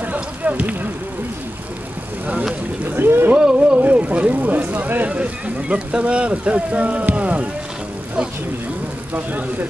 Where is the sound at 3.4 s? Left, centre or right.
Centre.